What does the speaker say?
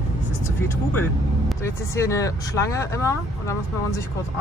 Es ist zu viel Trubel. So, jetzt ist hier eine Schlange immer und da muss man sich kurz